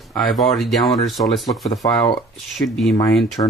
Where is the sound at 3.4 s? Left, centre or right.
Left.